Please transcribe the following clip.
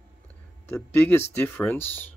The biggest difference